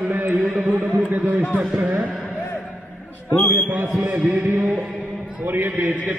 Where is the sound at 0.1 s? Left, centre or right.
Right.